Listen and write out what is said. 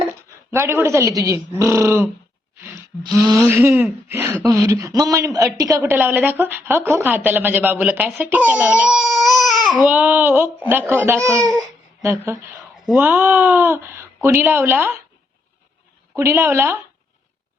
गाडी कुठे चालली तुझी? मम्माने टीका कुठे लावला दाखव. हो हो, हाताला माझ्या बाबूला काय टीका लावला. वा, ओ दाखव दाखव दाखव. वा, कुणी लावला? कुणी लावला?